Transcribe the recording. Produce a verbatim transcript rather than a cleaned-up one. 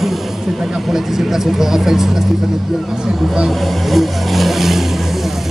Cette bagarre pour la dixième place entre Raphaël Soula, Stéphane Leclerc et Marcel Defaille.